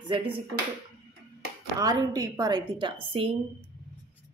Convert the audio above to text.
Z is equal to r into e power I theta, same.